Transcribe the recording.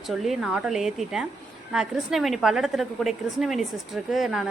சொல்லி நான் ஆட்டோவில் ஏற்றிட்டேன். நான் கிருஷ்ணவேணி பல்லடத்தில் இருக்கக்கூடிய கிருஷ்ணவேணி சிஸ்டருக்கு நான்.